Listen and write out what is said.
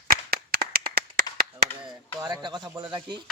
তারপরে তো আরেকটা কথা বলে রাখি।